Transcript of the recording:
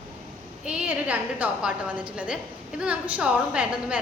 ഈ ഒരു രണ്ട് ടോപ്പാട്ടോ വന്നിട്ടുള്ളത്. ഇത് നമുക്ക് ഷോളും പാൻറ്റൊന്നും.